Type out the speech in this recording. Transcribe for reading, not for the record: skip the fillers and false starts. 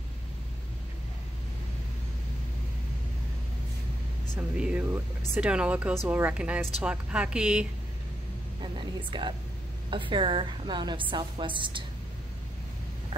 Some of you Sedona locals will recognize Tlaquepaque, and then he's got a fair amount of Southwest.